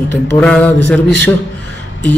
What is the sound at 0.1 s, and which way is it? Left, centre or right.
A man's voice, centre.